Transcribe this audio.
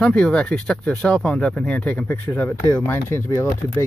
Some people have actually stuck their cell phones up in here and taken pictures of it too. Mine seems to be a little too big.